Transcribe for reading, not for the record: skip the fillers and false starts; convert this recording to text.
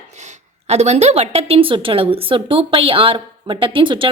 அது வந்து வட்டத்தின் சுற்றளவு. So 2 by R வட்டத்தின் சுற்றளவு.